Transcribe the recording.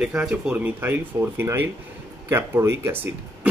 লেখা আছে 4 methyl 4 phenyl caproic acid.